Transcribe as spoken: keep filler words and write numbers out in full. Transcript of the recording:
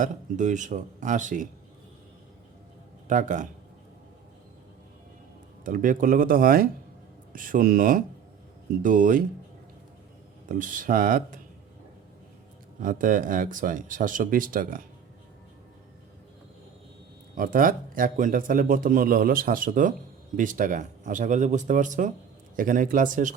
দুইশো আশি টাকা। তাহলে বিয়োগ করলে কত হয়? শূন্য দুই, তাহলে সাত হাতে এক ছয়, সাতশো বিশ টাকা। অর্থাৎ এক কুইন্টাল চালের বর্তমান মূল্য হলো সাতশত বিশ টাকা। আশা করি যে বুঝতে পারছো। এখানে ক্লাস শেষ।